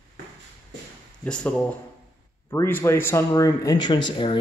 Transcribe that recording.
This little breezeway sunroom entrance area.